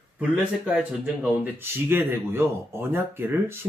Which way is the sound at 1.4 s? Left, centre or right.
Right.